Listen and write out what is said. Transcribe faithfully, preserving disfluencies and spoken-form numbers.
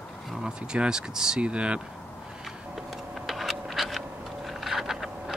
I don't know if you guys could see that.